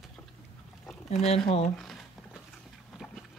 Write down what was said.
And then he'll